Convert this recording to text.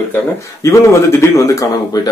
இருக்காங்க. இவங்க வந்து திடீர்னு வந்து காணாம போயிட்டாங்க.